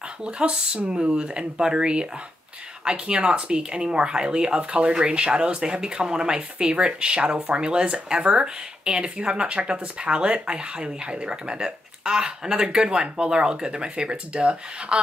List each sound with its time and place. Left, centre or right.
0.2 s speech: right